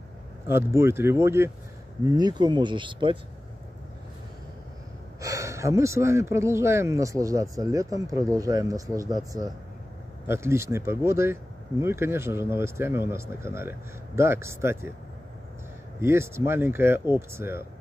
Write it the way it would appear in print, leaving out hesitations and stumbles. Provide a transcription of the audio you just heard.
Отбой тревоги. Нико, можешь спать. А мы с вами продолжаем наслаждаться летом, продолжаем наслаждаться отличной погодой. Ну и, конечно же, новостями у нас на канале. Да, кстати, есть маленькая опция.